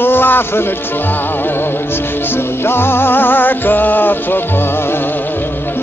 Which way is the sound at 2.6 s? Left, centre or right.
Left.